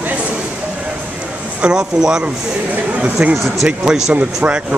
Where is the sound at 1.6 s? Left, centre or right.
Centre.